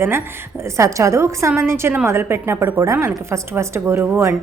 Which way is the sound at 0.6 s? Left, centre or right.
Right.